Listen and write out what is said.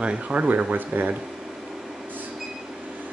My hardware was bad.